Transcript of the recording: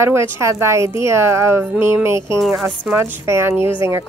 Witch had the idea of me making a smudge fan using a